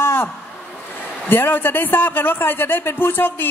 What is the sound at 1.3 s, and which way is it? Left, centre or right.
A woman's voice, left.